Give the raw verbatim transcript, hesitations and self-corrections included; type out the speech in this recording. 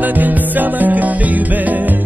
Din seama cât te iubesc.